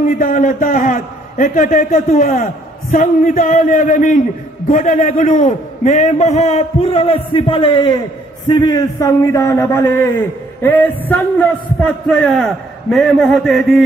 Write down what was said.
සංවිධාන 1000ක් එකට එකතුව සංවිධානය වෙමින් ගොඩනැගුණු මේ මහා පුරවැසි බලයේ සිවිල් සංවිධාන බලයේ ඒ සන්නස් පත්‍රය මේ මොහොතේදී.